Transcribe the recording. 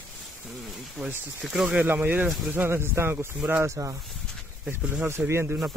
Pues creo que la mayoría de las personas están acostumbradas a expresarse bien de una